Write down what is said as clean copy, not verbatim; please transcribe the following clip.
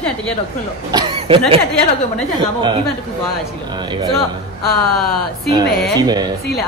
ဖြန်တရက်တော့ခွင့်လို့မနေ့ပြန်တရက်တော့ခွင့်မနေ့ပြန်ငါမဟုတ် event တစ်ခုသွားတာရှိလို့ဆိုတော့အာစီးမယ် စီးမယ် စီးလေ။